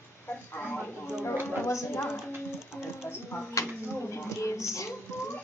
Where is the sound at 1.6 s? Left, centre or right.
Left.